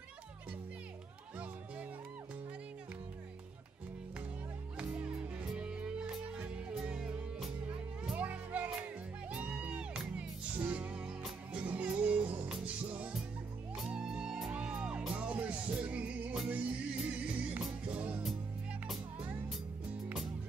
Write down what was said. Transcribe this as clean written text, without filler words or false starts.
Sitting in the morning sun. I'll be sitting when the evening comes.